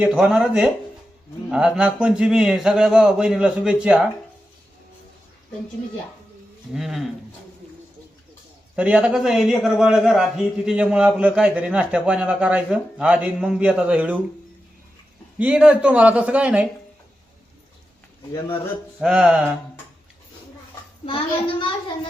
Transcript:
येत होणारच आहे. आज नागपंचमी आहे, सगळ्या भावा बहिणीला शुभेच्छा. पंचमीच्या. तरी आता कसं आहे, लेकर बाळ घरात ही ती, त्याच्यामुळे आपलं काहीतरी नाश्त्या पाण्याला करायचं आधी, मग बी आता हिडू येईनच तुम्हाला, तसं काय नाही. येणारच. हा. मामांना मावशांना.